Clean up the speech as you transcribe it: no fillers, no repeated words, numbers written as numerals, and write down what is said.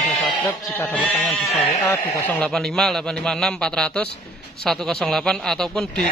Subscribe. Jika ada pertanyaan bisa WA di 085 856 400 108 ataupun di